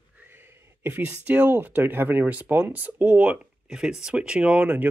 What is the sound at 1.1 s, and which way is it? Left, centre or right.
Speech, right.